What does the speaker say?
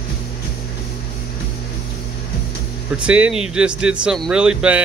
Pretend you just did something really bad.